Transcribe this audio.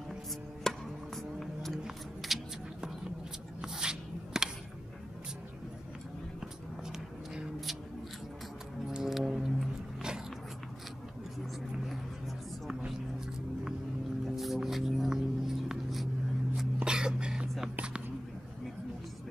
So much.